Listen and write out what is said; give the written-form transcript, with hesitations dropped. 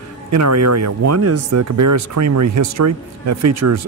In our area, one is the Cabarrus Creamery history that features